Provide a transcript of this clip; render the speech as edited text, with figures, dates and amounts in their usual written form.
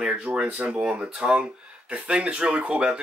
Air Jordan symbol on the tongue. The thing that's really cool about